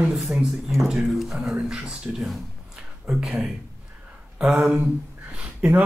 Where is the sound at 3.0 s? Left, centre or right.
Centre.